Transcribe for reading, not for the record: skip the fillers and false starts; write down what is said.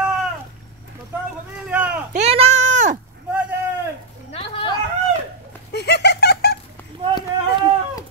¡Con toda la familia! ¡Tino! ¡Madre! ¡Madre!